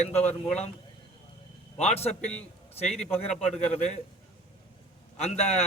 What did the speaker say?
என்பவர் மூலம் வாட்ஸ்அப்பில் செய்தி பகிரப்படுகிறது. அந்த